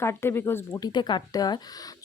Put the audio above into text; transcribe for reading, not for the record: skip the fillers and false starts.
কাটতে, because বটিতে কাটতে হয়।